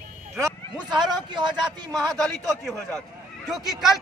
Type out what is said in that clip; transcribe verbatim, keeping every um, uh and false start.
मुसहरों की हो जाती, महादलितों की हो जाती, क्योंकि कल।